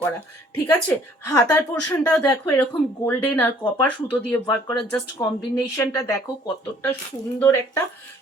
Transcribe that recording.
করা, ঠিক আছে? হাতার পোর্শনটাও দেখো, এরকম গোল্ডেন আর কপার সুতো দিয়ে ওয়ার্ক করা। জাস্ট কম্বিনেশনটা দেখো কতটা সুন্দর একটা।